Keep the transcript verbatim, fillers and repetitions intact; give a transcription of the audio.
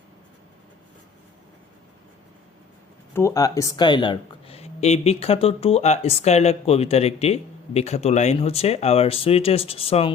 To a Skylark. এই বিখ্যাত to a Skylark কবিতার একটি বিখ্যাত লাইন হচ্ছে, "Our sweetest song."